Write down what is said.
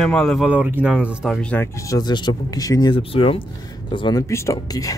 Ale wolę oryginalne zostawić na jakiś czas jeszcze, póki się nie zepsują. Tak zwane piszczałki.